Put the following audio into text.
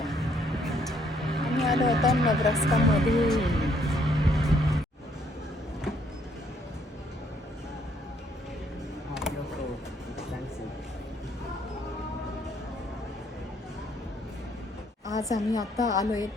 आम्ही आलो आता नब्रास्कामध्ये. आज आम्ही आता आलोय.